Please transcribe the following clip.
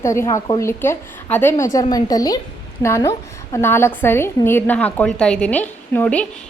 ಸರಿ ಹಾಕ್ಕೊಳ್ಳಿಕ್ಕೆ ಅದೇ ಮೆಜರ್ಮೆಂಟಲ್ಲಿ ನಾನು 4 ಸರಿ ನೀರನ್ನ ಹಾಕ್ಕೊಳ್ತಾ ಇದ್ದೀನಿ ನೋಡಿ.